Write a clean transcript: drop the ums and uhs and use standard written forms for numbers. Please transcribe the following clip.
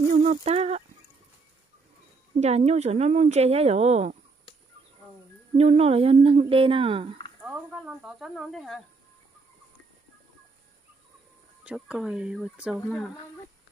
Nhu nó ta giờ nhu cho nó mong chơi thế rồi nhu nó là do nâng đê nè cho coi vật dầu mà.